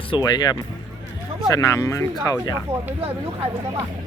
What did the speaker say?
สวยครับ สนามมันเข้ายาก ไปด้วยไม่รู้ใครไปสมัคร